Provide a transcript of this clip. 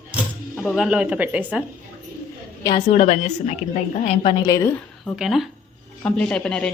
ఆ బొగాన్లో అయితే పెట్టేస్తా. గ్యాస్ కూడా బంద్ చేస్తున్నా కింద, ఇంకా ఏం పని లేదు. ఓకేనా, కంప్లీట్ అయిపోయినాయి.